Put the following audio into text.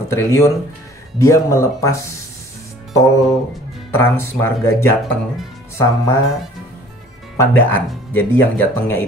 Triliun dia melepas tol Transmarga Jateng sama Pandaan. Jadi yang Jatengnya